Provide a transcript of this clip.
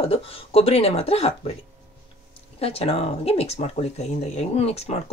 ಅದು ಕೊಬ್ಬರಿ ಎಣ್ಣೆ ಮಾತ್ರ ಹಾಕಬೇಡಿ. ಈಗ ಚೆನ್ನಾಗಿ ಮಿಕ್ಸ್ ಮಾಡ್ಕೊಳ್ಳಿ ಕೈಯಿಂದ. ಹೆಂಗೆ ಮಿಕ್ಸ್ ಮಾಡ್ಕೊ.